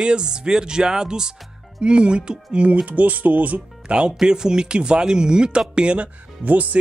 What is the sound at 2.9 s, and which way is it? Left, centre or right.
Music, right.